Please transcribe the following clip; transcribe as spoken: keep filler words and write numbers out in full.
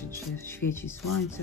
Dzisiaj świeci słońce.